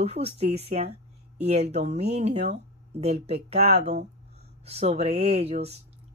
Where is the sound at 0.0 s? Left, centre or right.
Centre.